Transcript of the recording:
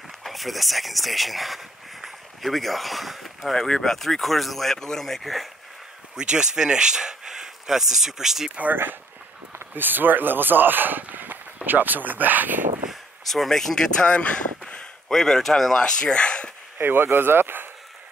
For the second station. Here we go. All right, we're about 3/4 of the way up the Widowmaker. We just finished. That's the super steep part. This is where it levels off, drops over the back. So we're making good time. Way better time than last year. Hey, what goes up?